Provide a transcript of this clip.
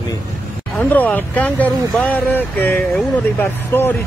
Andrò al Kangaroo Bar, che è uno dei bar storici.